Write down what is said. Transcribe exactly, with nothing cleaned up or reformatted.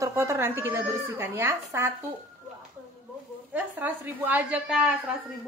Kotor-kotor nanti kita bersihkan ya. Satu eh seratus ribu aja kak, seratus ribu.